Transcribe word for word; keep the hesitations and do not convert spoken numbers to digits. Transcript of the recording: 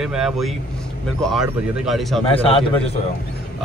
मैं वही, मेरे को आठ बजे थे गाड़ी साफ। मैं सात बजे सोया हूँ।